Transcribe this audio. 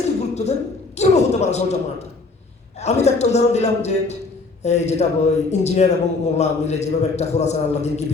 গুরুত্ব দেন, কীভাবে হতে পারে আসল জামাটা। আমি তো একটা উদাহরণ দিলাম যে এই যেটা ইঞ্জিনিয়ার এবং মোল্লা মিলে যেভাবে একটা খোরাসান আল্লাহ দিনকে।